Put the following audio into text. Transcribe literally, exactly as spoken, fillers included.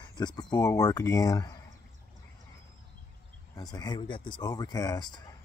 Just before work again. I was like, hey, we got this overcast.